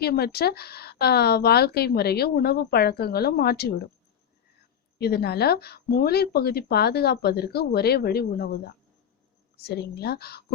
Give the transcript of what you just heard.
ஆரோக்கியமற்ற வாழ்க்கை முறையும் உணவு பழக்கங்களும் மாற்றிவிடும். இதனால மூளை பகுதி பாதுகாப்பதற்கு ஒரே வழி உணவு தான். சரிங்களா?